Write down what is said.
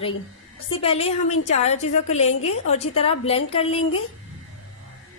सबसे पहले हम इन चारों चीज़ों को लेंगे और अच्छी तरह ब्लेंड कर लेंगे।